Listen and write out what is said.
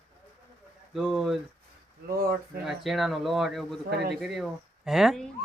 દૂધ, લોટ, આ ચણાનો લોટ, એવું બધું ખરીદી કરી. હે.